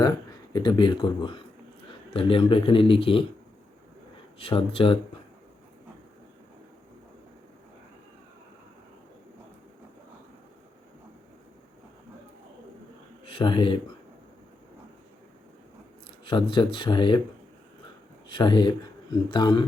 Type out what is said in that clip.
এটা বের করব। তাহলে আমরা এখানে লিখি সাজ্জাদ সাহেব দান।